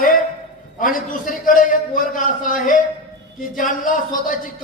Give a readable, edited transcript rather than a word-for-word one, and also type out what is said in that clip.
आहे आणि दुसरीकडे एक वर्ग असा आहे की ज्यांना स्वतःची.